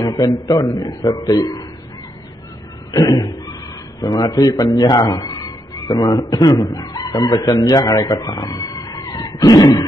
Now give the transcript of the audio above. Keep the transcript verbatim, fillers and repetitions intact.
เป็นต้นสติ สมาธิปัญญา สมา สัมปชัญญะอะไรก็ตาม